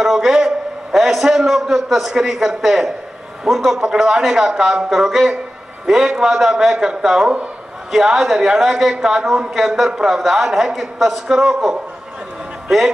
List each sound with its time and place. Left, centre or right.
0.0 s a man's voice: centre